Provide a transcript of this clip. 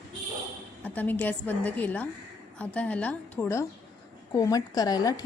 आता मी गॅस बंद केला. आता ह्याला थोडं कोमट करायला.